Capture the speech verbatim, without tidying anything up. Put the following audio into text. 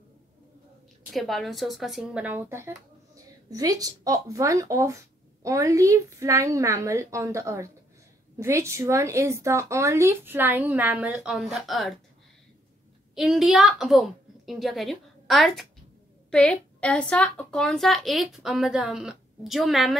उसके बालों से उसका सींग बना होता है। Which one of only flying mammal on the earth? Which one is the only flying mammal on the earth? India, वो इंडिया कह रही हूँ, अर्थ पे ऐसा कौन सा एक मतलब जो मैमल।